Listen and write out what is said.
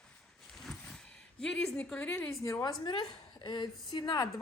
Є різні кольори, різні розміри. Ціна.